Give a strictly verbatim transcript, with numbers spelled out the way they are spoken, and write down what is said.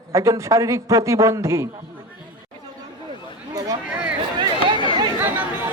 একজন শারীরিক প্রতিবন্ধী।